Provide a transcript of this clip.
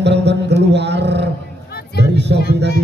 Penonton keluar dari Sofi tadi.